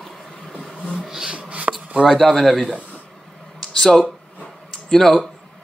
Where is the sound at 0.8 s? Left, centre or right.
Centre.